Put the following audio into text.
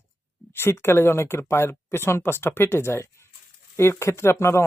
শীতকালে অনেকের পায়ের পেছন পাশটা ফেটে যায়, এর ক্ষেত্রে আপনারা।